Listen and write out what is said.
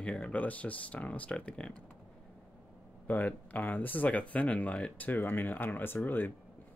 Here, but let's just, I don't know, start the game. But this is like a thin and light too. I mean, I don't know, it's a really